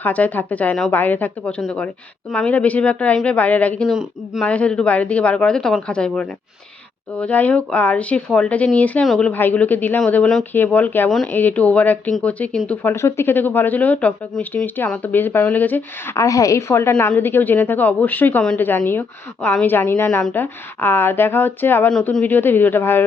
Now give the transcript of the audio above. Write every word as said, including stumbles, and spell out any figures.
খাঁচায় থাকতে চায় না, ও বাইরে থাকতে পছন্দ করে। তো মামিরা বেশিরভাগ টাইমটা বাইরে রাখে, কিন্তু মাঝে সাঝে একটু বাইরের দিকে বার করা যায়, তখন খাঁচায় ভরে নেয়। তো যাই হোক, আর সেই ফলটা যে নিয়েছিলাম ওগুলো ভাইগুলোকে দিলাম, ওদের বললাম খেয়ে বল কেমন। এই একটু ওভার অ্যাক্টিং করছে, কিন্তু ফলটা সত্যি খেতে খুব ভালো ছিল, টক টক মিষ্টি মিষ্টি, আমার তো বেশ ভালো লেগেছে। আর হ্যাঁ, এই ফলটার নাম যদি কেউ জেনে থাকো অবশ্যই কমেন্টে জানিও, আমি জানি না নামটা। আর দেখা হচ্ছে আবার নতুন ভিডিওতে। ভিডিওটা ভালো।